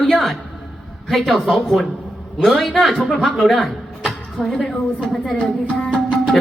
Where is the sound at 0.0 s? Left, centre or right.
Centre.